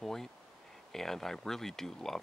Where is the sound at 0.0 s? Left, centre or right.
Centre.